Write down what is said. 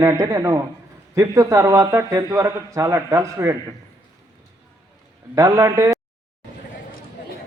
అంటే నేను ఫిఫ్త్ తర్వాత 10th వరకు చాలా dull student. Dull అంటే.